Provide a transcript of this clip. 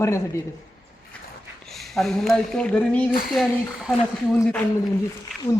भरण्यासाठी येते, कारण ह्यांना इथं गरमी भेटते आणि खाण्यासाठी उंदीर, म्हणजे उंदीर.